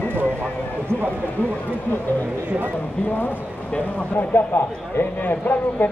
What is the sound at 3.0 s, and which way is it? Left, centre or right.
Speech, left.